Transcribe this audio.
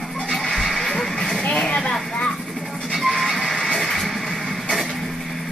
Care about that.